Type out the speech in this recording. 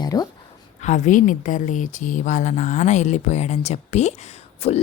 హవి నిద్ర లేచి వాళ్ళ నాన్న వెళ్ళిపోయాడని చెప్పి ఫుల్.